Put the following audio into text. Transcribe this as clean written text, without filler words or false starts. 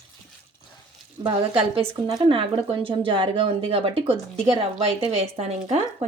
బాగా కలిపేసుకున్నాక నాకు కూడా కొంచెం జారుగా ఉంది కాబట్టి కొద్దిగా రవ్వ అయితే వేస్తాను. ఇంకా.